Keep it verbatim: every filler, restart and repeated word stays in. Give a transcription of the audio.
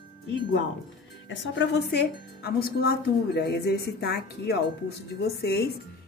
Igual. É só pra você, a musculatura, exercitar aqui, ó, o pulso de vocês.